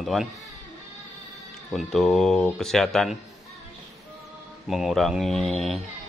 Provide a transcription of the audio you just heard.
Teman-teman, untuk kesehatan, mengurangi.